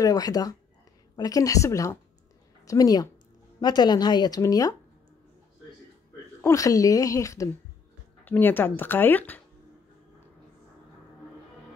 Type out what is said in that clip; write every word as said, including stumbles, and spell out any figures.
وحده، ولكن نحسب لها ثمانية مثلا. هاهي ثمانية ونخليه يخدم ثمانية تاع الدقائق.